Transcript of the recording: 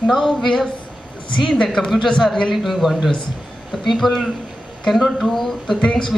Now we have seen that computers are really doing wonders. The people cannot do the things.